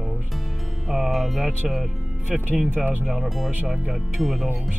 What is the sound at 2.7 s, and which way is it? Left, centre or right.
Speech, right.